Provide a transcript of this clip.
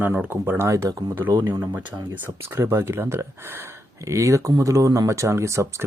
ನೋಡ್ಕೊಂಬರೋಣ. ಇದಕ್ಕೂ ಮೊದಲು ನೀವು ನಮ್ಮ ಚಾನಲ್ಗೆ ಸಬ್ಸ್ಕ್ರೈಬ್ ಆಗಿಲ್ಲ ಅಂದರೆ ಇದಕ್ಕೂ ಮೊದಲು ನಮ್ಮ ಚಾನಲ್ಗೆ ಸಬ್ಸ್ಕ್ರೈಬ್.